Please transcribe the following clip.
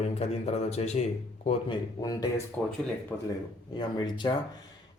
ఇంకా దీని తర్వాత వచ్చేసి కొత్తిమీర ఉంటే వేసుకోవచ్చు, లేకపోతే లేదు. ఇక మిర్చా.